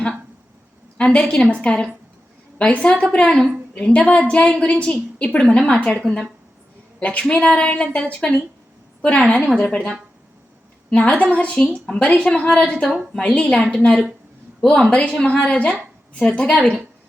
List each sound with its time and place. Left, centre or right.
0.9 s a woman's voice: centre
7.0 s a woman's voice: left